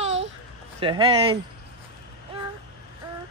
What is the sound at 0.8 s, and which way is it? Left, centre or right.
Speech, centre.